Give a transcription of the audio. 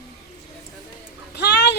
খাই।